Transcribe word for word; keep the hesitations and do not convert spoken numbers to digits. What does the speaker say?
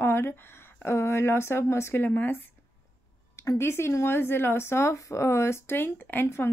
Or uh, loss of muscular mass. This involves the loss of uh, strength and function.